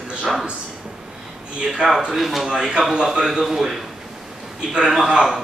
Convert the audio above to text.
Державності, і яка отримала, яка була передовою і перемагала.